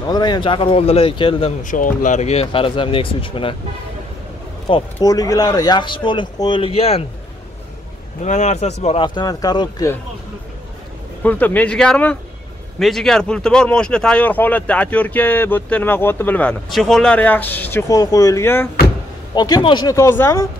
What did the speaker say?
Nodir akam chaqirib oldilar, keldim o'sha oldilariga, qarasam Nexia 3 bilan. Xo'p, poliglari yaxshi polig qo'yilgan. Nima narsasi bor? Avtomat korobka. Pulti mejigarmi? Mejigar pulti bor, mashina tayyor holatda. Отвёртка bu yerda nima qilyapti bilmadim. Чехол lari yaxshi, чехол qo'yilgan. Aka, mashina tozami?